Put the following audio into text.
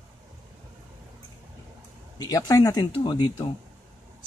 I-apply natin to dito.